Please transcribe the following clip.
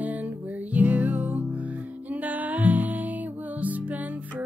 Where you and I will spend